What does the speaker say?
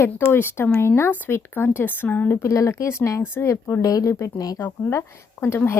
ఎంతో ఇష్టమైన sweet corn చేస్తున్నానండి. పిల్లలకి స్నాక్స్ ఎప్పుడు డైలీ పెట్టినవి కాకుండా కొంచెం.